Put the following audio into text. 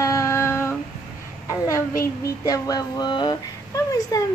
Hello, baby Babo. Kamusta?